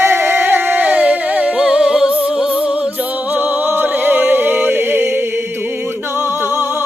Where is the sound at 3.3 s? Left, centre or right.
Right.